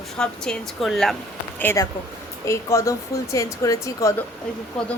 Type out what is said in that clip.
সব চেঞ্জ করলাম। এই দেখো, এই কদম ফুল চেঞ্জ করেছি, কদম।